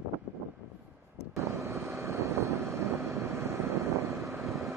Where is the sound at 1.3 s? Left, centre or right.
Right.